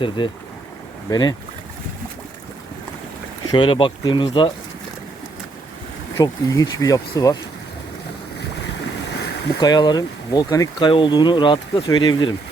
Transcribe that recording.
Getirdi beni. Şöyle baktığımızda çok ilginç bir yapısı var. Bu kayaların volkanik kaya olduğunu rahatlıkla söyleyebilirim.